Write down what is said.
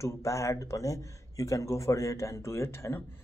Too bad भने you can go for it and do it, होइन।